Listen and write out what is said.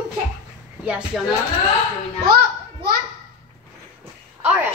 Yes, Jonah is doing that. What? What? All right.